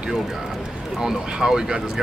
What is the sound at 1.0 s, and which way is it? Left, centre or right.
Speech, centre.